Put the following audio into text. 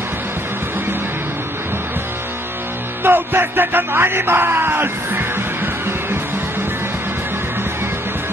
No tested on animals!